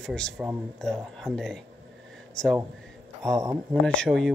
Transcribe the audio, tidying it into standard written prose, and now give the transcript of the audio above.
Differs from the Hyundai. So I'm going to show you.